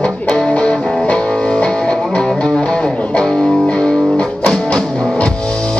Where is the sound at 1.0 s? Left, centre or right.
Left.